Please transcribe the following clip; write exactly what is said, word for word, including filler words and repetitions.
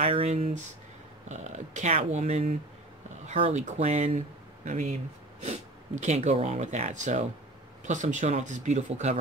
Sirens, uh, Catwoman, uh, Harley Quinn. I mean, you can't go wrong with that. So, plus I'm showing off this beautiful cover.